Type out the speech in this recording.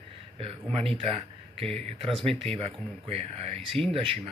umanità che trasmetteva comunque ai sindaci, ma